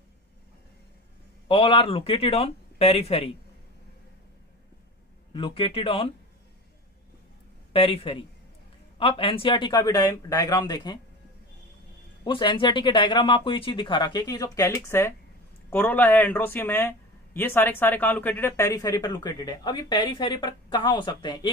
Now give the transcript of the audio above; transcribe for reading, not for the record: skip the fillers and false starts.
All are located on periphery, located on periphery. आप NCERT का भी diagram देखें, उस एनसीईआरटी के डायग्राम में आपको ये चीज दिखा रखी है कि जो कैलिक्स है, कोरोला है, एंड्रोसियम है, ये सारे के सारे कहां लोकेटेड है? पेरीफेरी पर लोकेटेड है। अब ये पेरीफेरी पर कहां हो सकते हैं?